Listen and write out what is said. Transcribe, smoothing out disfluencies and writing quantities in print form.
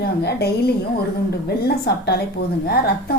டெய்லியும் ஒரு துண்டு வெல்லம் சாப்பிட்டாலே போதுங்க, ரத்தம்.